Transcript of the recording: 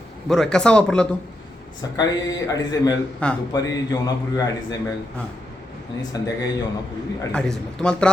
बरोबर आहे. कसा वापरला तो? सकाळी 2.5 ml, दुपारी जेवणापूर्वी 2.5 ml आणि संध्याकाळी जेवणापूर्वी 2.5 2.5 ml. तुम्हाला त्रास?